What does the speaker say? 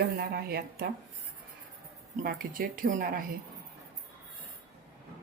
घालणार आहे आत्ता, बाकीचे ठेवणार आहे.